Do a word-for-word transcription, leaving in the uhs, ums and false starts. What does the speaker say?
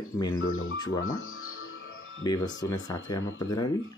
મેંદો લઉં છું. આમાં બે વસ્તુને સાથે આમાં પધરાવી.